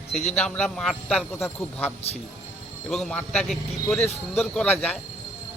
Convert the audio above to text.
সেই জন্য আমরা মাঠটার কথা খুব ভাবছি এবং মাঠটাকে কি করে সুন্দর করা যায়।